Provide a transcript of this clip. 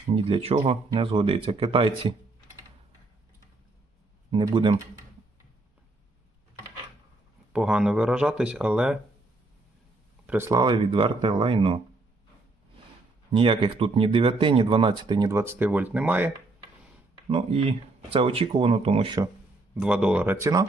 Ні для чого не згодиться. Китайці, не будемо погано виражатись, але прислали відверте лайно. Ніяких тут ні 9, ні 12, ні 20 вольт немає. Ну і це очікувано, тому що 2 долара ціна.